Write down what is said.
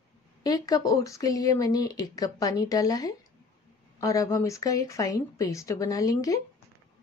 1 cup oats के लिए मैंने 1 कप पानी डाला है और अब हम इसका एक फाइन पेस्ट बना लेंगे।